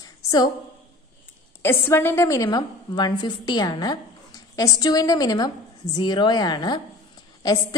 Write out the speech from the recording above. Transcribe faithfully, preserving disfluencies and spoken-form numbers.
So S വണ്ണിന്റെ minimum one fifty ആണ്, S ടുവിന്റെ മിനിമം സീറോ ആണ്, എസ്.